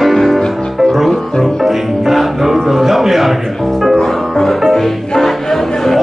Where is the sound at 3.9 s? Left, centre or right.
Centre.